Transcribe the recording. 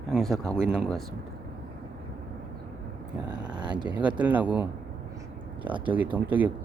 향해서 가고 있는 것 같습니다. 야, 이제 해가 뜨려고 저쪽이 동쪽에.